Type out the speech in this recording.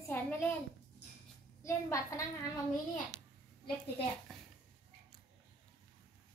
แสนไม่เล่น เล่นบัตรพนักงานมามีเนี่ย เล็บติดเนี่ย